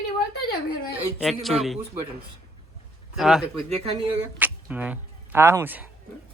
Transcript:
બોલતો જ ફેરો. Actually. Push button. હા. કોઈ દેખા નહીં હોગા. નહીં, આ શું છે?